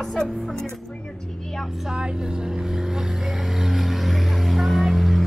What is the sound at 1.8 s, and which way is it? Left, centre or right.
Vehicle, centre.